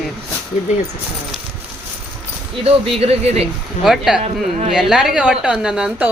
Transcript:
ಇದು ಹೆಸರು. ಇದು ಬೀಗ್ರಿಗಿರಿ. ಒಟ್ಟ ಎಲ್ಲಾರಿಗೂ ಒಟ್ಟ ಒಂದೊಂದು ಅಂತ.